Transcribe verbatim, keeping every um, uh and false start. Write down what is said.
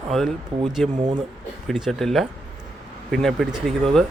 അതിൽ പൂജ്യം മൂന്ന് പിടിച്ചിട്ടില്ല. പിന്നെ പിടിച്ചിരിക്കുന്നത്.